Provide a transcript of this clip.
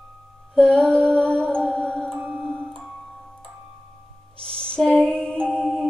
The same.